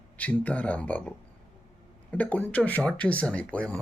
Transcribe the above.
చింతారాంబాబు. అంటే కొంచెం షార్ట్ చేశాను ఈ పోయంను.